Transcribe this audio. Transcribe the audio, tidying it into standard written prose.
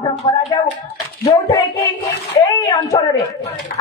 କରାଯାଉ, ଯୋଉଥିରେ କି ଏଇ ଅଞ୍ଚଳରେ।